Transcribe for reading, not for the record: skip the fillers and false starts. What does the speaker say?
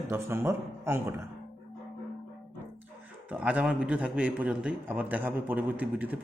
10 নম্বর অঙ্কটা। তো আজ আমার ভিডিও থাকবে এই পর্যন্তই। আবার দেখা হবে পরবর্তী ভিডিওতে।